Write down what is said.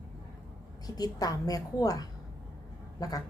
ที่ติดตามแม่ครัว แล้วก็